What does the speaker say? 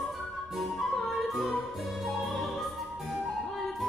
Bald vom Lust, bald.